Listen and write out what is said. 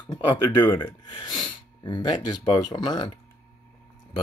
while they're doing it. And that just blows my mind.